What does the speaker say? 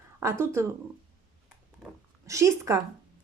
А тут шістка.